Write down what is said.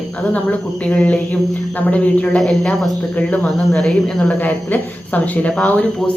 അത് നമ്മൾ കുട്ടികളിലേക്കും നമ്മുടെ വീട്ടിലുള്ള എല്ലാ വസ്തുക്കളിലും വന്ന് നിറയും എന്നുള്ള കാര്യത്തിൽ സംശയമില്ല. അപ്പോൾ ആ ഒരു